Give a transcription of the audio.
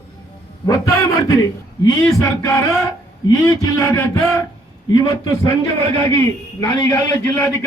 ಒತ್ತಾಯ ಮಾಡ್ತೀನಿ. ಈ ಸರ್ಕಾರ, ಈ ಜಿಲ್ಲಾಡಳಿತ ಇವತ್ತು ಸಂಜೆ ಒಳಗಾಗಿ, ನಾನು ಈಗಾಗಲೇ ಜಿಲ್ಲಾಧಿಕಾರಿ.